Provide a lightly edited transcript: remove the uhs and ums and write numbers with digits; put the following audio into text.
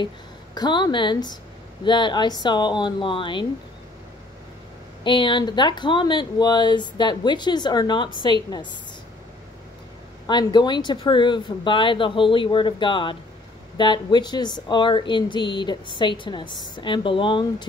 Comment that I saw online, and that comment was that witches are not Satanists. I'm going to prove by the holy word of God that witches are indeed Satanists and belong to